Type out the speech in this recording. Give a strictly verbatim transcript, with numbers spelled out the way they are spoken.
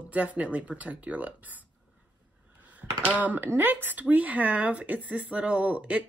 Definitely protect your lips. Um, next we have, it's this little It